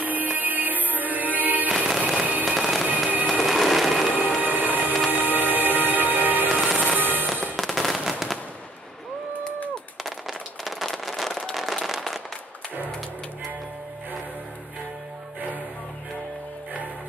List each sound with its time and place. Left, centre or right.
0.0 s music: right
1.7 s music: centre
2.9 s music: right
3.3 s a sound: centre
4.4 s music: right
7.5 s firecracker: centre
8.0 s fireworks: centre
10.0 s a sound: centre
10.9 s vehicle: centre
11.5 s a sound: centre